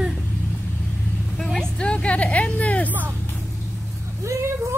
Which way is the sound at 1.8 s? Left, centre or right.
Centre.